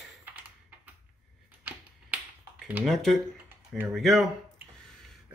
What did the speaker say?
Connect it. Here we go.